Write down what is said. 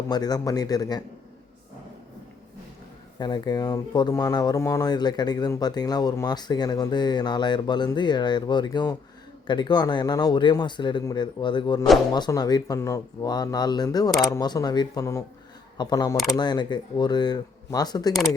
மாதிரி தான் பண்ணிகிட்டு இருக்கேன். எனக்கு போதுமான வருமானம் இதில் கிடைக்குதுன்னு பார்த்தீங்கன்னா, ஒரு மாதத்துக்கு எனக்கு வந்து 4000 ரூபாயிலேருந்து 7000 ரூபாய் வரைக்கும் கிடைக்கும். ஆனால் என்னென்னா ஒரே மாதத்துல எடுக்க முடியாது. அதுக்கு ஒரு 4 மாதம் நான் வெயிட் பண்ணணும். 4லேருந்து ஒரு 6 மாதம் நான் வெயிட் பண்ணணும். அப்போனா மட்டும்தான் எனக்கு ஒரு மாதத்துக்கு எனக்கு.